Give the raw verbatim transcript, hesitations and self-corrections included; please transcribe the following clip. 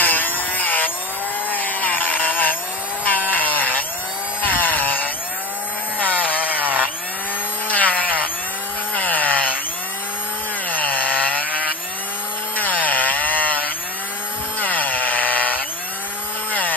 (no speech)